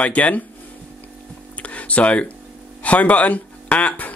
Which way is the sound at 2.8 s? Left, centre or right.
Left.